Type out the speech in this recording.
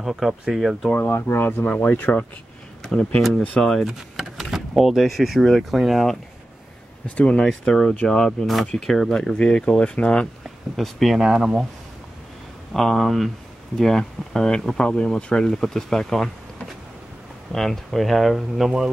Hook up the door lock rods in my white truck. I'm gonna paint on the side. All this you should really clean out. Just do a nice thorough job, you know, if you care about your vehicle. If not, just be an animal. Yeah, alright, we're probably almost ready to put this back on. And we have no more.